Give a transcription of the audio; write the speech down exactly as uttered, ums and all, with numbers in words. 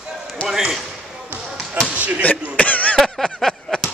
One hand. That's the shit he was doing.